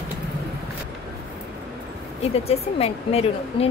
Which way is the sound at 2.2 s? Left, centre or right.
Left.